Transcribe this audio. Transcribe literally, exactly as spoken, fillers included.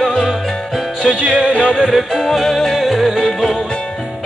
Se llena de recuerdos.